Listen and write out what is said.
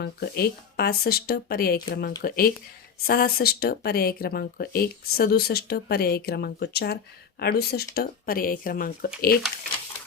1, 65 पर्याय क्रमांक 1, 66 पर्याय क्रमांक 1, 67 पर्याय क्रमांक 4, 68 पर्याय क्रमांक 1.